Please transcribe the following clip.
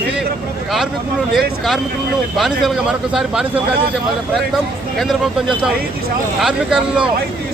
కార్మికులను బానిసలుగా మరొకసారి బానిసలుగా చేసే ప్రయత్నం కేంద్ర ప్రభుత్వం చేస్తా ఉంది. కార్మికుల్లో.